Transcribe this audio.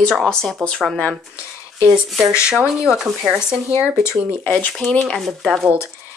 These are all samples from them, is they're showing you a comparison here between the edge painting and the beveled